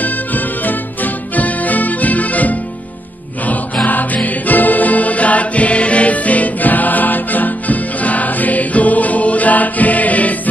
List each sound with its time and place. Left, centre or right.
0.0 s music: left
3.8 s music: left